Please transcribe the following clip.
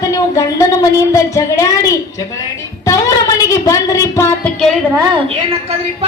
ನೀವು ಗಂಡನ ಮನೆಯಿಂದ ಜಗಳಾಡಿ ಜಗಳಾಡಿ ತವರ ಮನೆಗೆ ಬಂದ್ರಿಪ್ಪ ಅಂತ ಕೇಳಿದ್ರ ಏನಕ್ಕದ್ರಿಪ್ಪ?